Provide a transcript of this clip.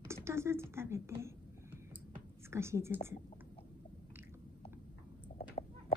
ちょっとずつ食べて。少しずつ。